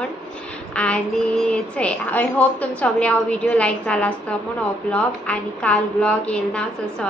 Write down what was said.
आनी चोय, I hope तुम सगळे हो व्हिडियो लायक जाला आसतो म्हूण हो ब्लॉग. आनी काल ब्लॉग येयलो ना, सो.